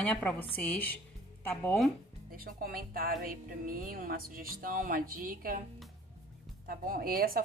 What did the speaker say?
Pra vocês, tá bom? Deixa um comentário aí pra mim, uma sugestão, uma dica, tá bom? Essa